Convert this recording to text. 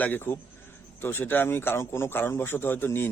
লাগে খুব। তো সেটা আমি কোনো কারণবশত হয়তো নিই।